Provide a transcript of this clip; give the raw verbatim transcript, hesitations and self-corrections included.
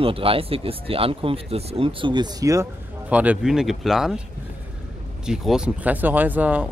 Uhr dreißig ist die Ankunft des Umzuges hier vor der Bühne geplant. Die großen Pressehäuser.